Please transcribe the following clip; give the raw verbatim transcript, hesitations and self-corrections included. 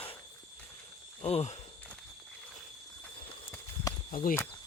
Oh. Agoy.